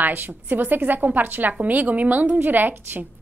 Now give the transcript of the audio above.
Se você quiser compartilhar comigo, me manda um direct.